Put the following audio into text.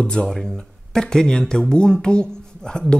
Zorin. Perché niente Ubuntu?